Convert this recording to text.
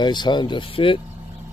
Nice Honda Fit.